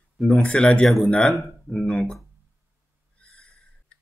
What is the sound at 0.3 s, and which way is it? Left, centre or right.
Speech, centre.